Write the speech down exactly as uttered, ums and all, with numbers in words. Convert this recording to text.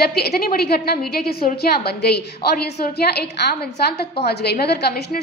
जबकि इतनी बड़ी घटना मीडिया की सुर्खियां बन गई और ये सुर्खियां एक आम इंसान तक पहुंच गई, मगर कमिश्नर।